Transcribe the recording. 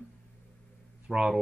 Throttle.